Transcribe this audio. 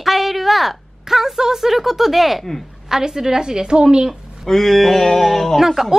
カエルは乾燥することで、あれするらしいです。冬眠。なんか。